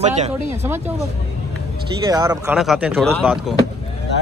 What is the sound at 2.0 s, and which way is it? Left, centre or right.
Speech, centre.